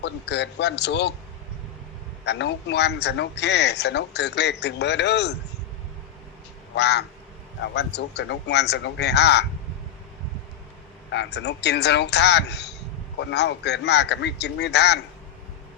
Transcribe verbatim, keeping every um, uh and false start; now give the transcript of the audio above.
คนเกิดวันศุกร์ สนุกม่วนสนุกเฮสนุกถืกเลขถืกเบอร์เด้อ ว่าง อ่าวันศุกร์สนุกม่วนสนุกเฮฮา อ่าสนุกกินสนุกทาน คนเฮาเกิดมาก็มีกินมีทาน